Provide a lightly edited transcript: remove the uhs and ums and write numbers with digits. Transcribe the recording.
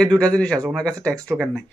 এই দুটা জিনিস আছে, ওনার কাছে ট্যাক্স টোকেন নাই।